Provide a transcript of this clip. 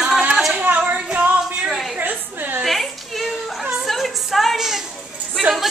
Hi, how are y'all? Merry Christmas. Thank you. I'm so excited. We've been